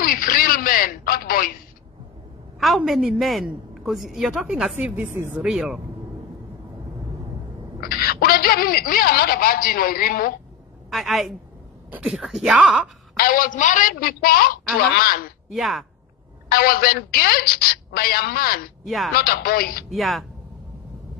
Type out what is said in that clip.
With real men, not boys. How many men? Because you're talking as if this is real. Unajua mimi, I'm not a virgin, Wairimu. Yeah. I was married before to a man. I was engaged by a man, not a boy.